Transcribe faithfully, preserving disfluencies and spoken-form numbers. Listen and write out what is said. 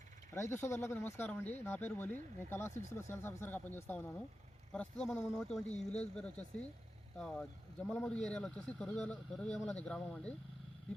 రైతు సోదరులకు నమస్కారం అండి. నా పేరు ఒలి, నేను కళా సీడ్స్లో సేల్స్ ఆఫీసర్గా పనిచేస్తా ఉన్నాను. ప్రస్తుతం మనం ఉన్నటువంటి ఈ విలేజ్ పేరు వచ్చేసి ఆ, జమ్మలమడుగు ఏరియాలో వచ్చేసి తొరువేల తొరువేముల అనే గ్రామం అండి. ఈ.